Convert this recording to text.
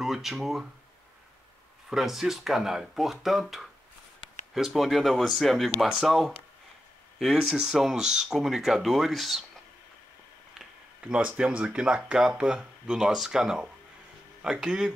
Último, Francisco Canário. Portanto, respondendo a você, amigo Marçal, esses são os comunicadores que nós temos aqui na capa do nosso canal. Aqui